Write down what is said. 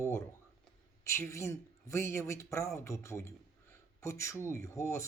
Ворог? Чи він виявить правду твою? Почуй, Господи.